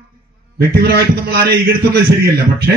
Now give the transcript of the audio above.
വ്യക്തിപരമായിട്ട് നമ്മൾ ആരെ ഇകഴ്ത്തുന്നത് ശരിയല്ല. പക്ഷേ.